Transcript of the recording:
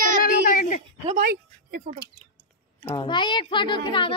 Hello भाई, एक photo. भाई एक फोटो करा दो।